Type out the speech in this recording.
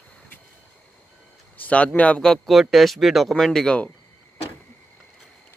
साथ में आपका कोई टेस्ट भी डॉक्यूमेंट दिखाओ।